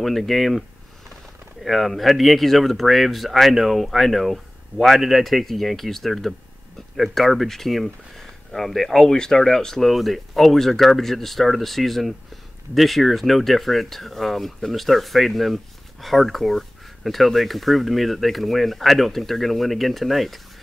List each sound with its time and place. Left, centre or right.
0.0 s speech: centre
9.0 s speech: centre